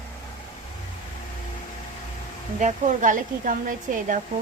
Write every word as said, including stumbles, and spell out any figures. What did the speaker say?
দেখো ওর গালে কি কামড়েছে, এই দেখো।